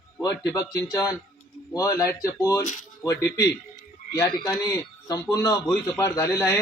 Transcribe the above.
व ठिबक सिंचन व लाईटचे पोल व डीपी या ठिकाणी संपूर्ण भुईसपाट झालेले आहे.